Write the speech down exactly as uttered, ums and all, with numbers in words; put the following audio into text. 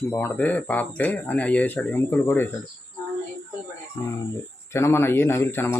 బాగుంటుంది పాపకి అని అవి వేసాడు. ఎముకలు కూడా వేసాడు. అవును, ఎముకలు కూడా. ఆ, తినమని అయ్యి నవిలి తినమని.